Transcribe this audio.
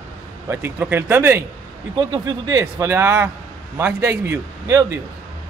Vai ter que trocar ele também. E quanto que é um filtro desse? Falei, ah, mais de 10 mil. Meu Deus.